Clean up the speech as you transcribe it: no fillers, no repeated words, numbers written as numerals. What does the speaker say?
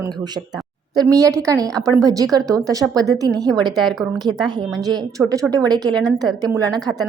घेऊ शकता. तर मी या ठिकाणी आपण भजी करतो तशा पद्धतीने हे वडे तयार करून घेत आहे. म्हणजे छोटे छोटे वडे केल्यानंतर ते मुलांना खाताना.